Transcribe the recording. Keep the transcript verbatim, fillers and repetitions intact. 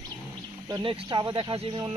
তো নেক্সট আবার দেখা হচ্ছে আমি অন্য।